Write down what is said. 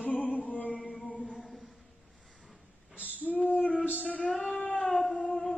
Suru.